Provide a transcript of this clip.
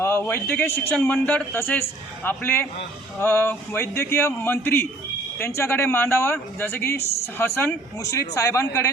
वैद्यकीय शिक्षण मंडळ तसेच आपले वैद्यकीय मंत्री त्यांच्याकडे मांडावा, जसे की हसन मुश्रीफ साहेबांकडे.